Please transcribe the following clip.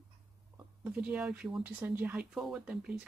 the video. If you want to send your hate forward, then please